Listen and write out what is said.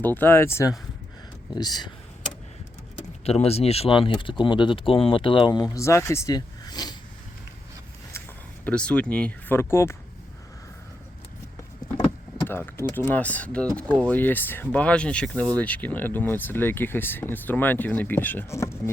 Болтається. Ось тормозні шланги в такому додатковому металевому захисті. Присутній фаркоп. Так, тут у нас додатково є багажничок невеличкий, ну, я думаю, це для якихось інструментів, не більше.